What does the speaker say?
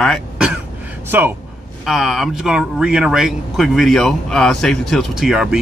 All right. So I'm just gonna reiterate, quick video, safety tips with TRB.